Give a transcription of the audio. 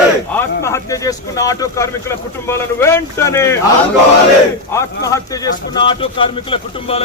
ఆత్మహత్య చేసుకున్న ఆటో కార్మికుల కుటుంబాలను వెంటనే, ఆత్మహత్య చేసుకున్న ఆటో కార్మికుల కుటుంబాలను.